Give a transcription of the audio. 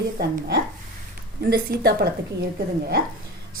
தன்மை இந்த சீத்தாப்பழத்துக்கு இருக்குதுங்க.